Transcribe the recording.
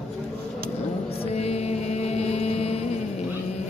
Musik.